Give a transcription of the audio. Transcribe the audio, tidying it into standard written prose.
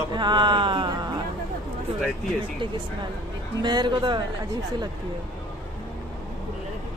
हाँ, रहती है। मिट्टी की स्मेल मेरे को तो अजीब सी लगती है।